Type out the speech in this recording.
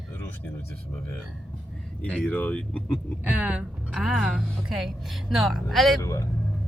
Różnie ludzie wymawiają. I Leroy. A, okej. No, ale Leroy.